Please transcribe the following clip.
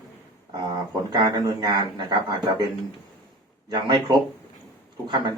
ผลการดำเนินงานนะครับ อาจจะเป็น ยังไม่ครบ ทุกขั้นบันได